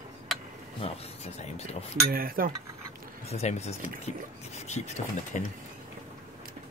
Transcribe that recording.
No, it's the same stuff. Yeah, no. It's the same as just keep stuff in the tin.